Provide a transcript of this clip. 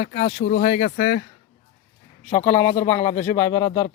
কাজ শুরু হয়ে গেছে। সকল আমাদের বাংলাদেশি ভাই ব্রাদার।